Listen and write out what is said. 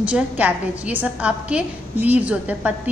Ginger, cabbage, ये सब आपके लीव्स होते हैं, पत्ती।